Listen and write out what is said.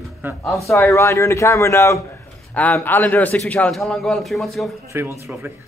I'm sorry, Ryan, you're in the camera now. Alan did our 6-week challenge. How long ago, Alan? 3 months ago? 3 months, roughly.